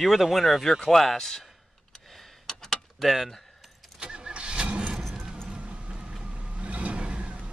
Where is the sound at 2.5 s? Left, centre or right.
Centre.